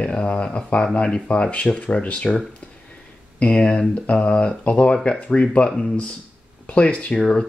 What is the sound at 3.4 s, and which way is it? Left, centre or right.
Speech, left.